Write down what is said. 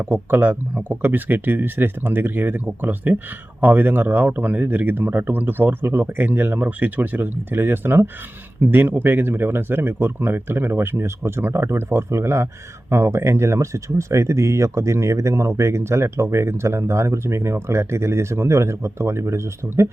కుక్కలాగా మనం కుక్క బిస్కెట్ విసిరేస్తే మన దగ్గరికి ఏ విధంగా కుక్కలు వస్తాయి ఆ విధంగా రావటం అనేది జరిగింది అన్నమాట. అటువంటి పవర్ఫుల్గా ఒక ఏంజల్ నెంబర్, ఒక స్విచ్ వర్డ్స్ ఈరోజు మీకు తెలియజేస్తున్నాను. దీన్ని ఉపయోగించి మీరు ఎవరైనా సరే మీరు కోరుకున్న వ్యక్తులు మీరు వశం చేసుకోవచ్చు అనమాట. అటువంటి పవర్ఫుల్ గల ఒక Angel number, switch words అయితే దీన్ని ఏ విధంగా మనం ఉపయోగించాలి, ఎట్లా ఉపయోగించాలి అని దాని గురించి మీకు నేను ఒక క్లారిటీ తెలియజేసే ముందు ఎవరైనా సరే కొత్త వాళ్ళు వీడియో చూస్తూ ఉంటే.